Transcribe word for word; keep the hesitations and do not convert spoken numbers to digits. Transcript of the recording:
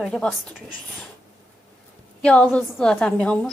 Böyle bastırıyoruz. Yağlı zaten bir hamur.